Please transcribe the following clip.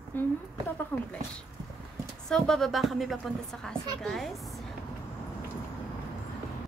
Papa kommt gleich. So, bababa kami papunta sa castle, guys.